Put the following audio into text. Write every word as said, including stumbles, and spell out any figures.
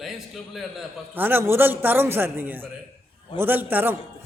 Lions கிளப்ல என்ன first? ஆனால் முதல் தரம் சார், நீங்கள் முதல் தரம்.